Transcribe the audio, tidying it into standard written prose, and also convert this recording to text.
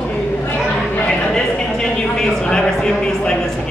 It's a discontinued piece. You'll never see a piece like this again.